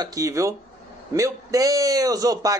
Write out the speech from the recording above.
Aqui, viu? Meu Deus, opa.